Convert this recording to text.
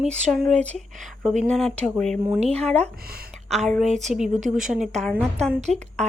মিশ্রণ রয়েছে, রবীন্দ্রনাথ ঠাকুরের মণিহারা, আর রয়েছে বিভূতিভূষণের তারানাথ তান্ত্রিক, আর।